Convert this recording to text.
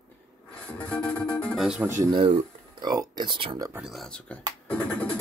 I just want you to know, oh, it's turned up pretty loud, it's okay.